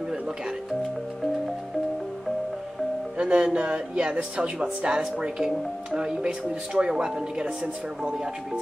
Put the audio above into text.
Really look at it. And then, yeah, this tells you about status breaking. You basically destroy your weapon to get a Synsphere with all the attributes